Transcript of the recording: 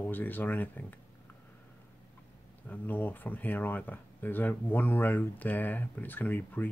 Houses or anything, and nor from here either. There's one road there, but it's going to be